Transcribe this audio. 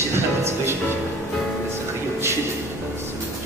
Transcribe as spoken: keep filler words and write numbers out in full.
其他的哲学家，这个是很有趣的。